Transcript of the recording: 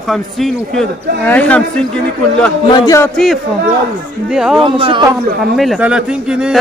50 وكده. أيوة. دي 50 جنيه كلها. ما دي لطيفة. يلا. دي مشيطة محملة. 30 جنيه.